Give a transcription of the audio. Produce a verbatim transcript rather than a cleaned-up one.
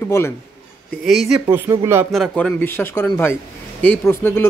বলেন। তো এই যে প্রশ্নগুলো আপনারা করেন, বিশ্বাস করেন ভাই, এই প্রশ্নগুলোর।